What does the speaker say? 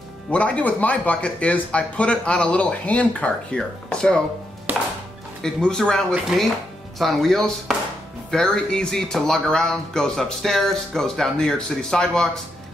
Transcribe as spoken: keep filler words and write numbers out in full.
What I do with my bucket is I put it on a little hand cart here. So it moves around with me, it's on wheels, very easy to lug around, goes upstairs, goes down New York City sidewalks.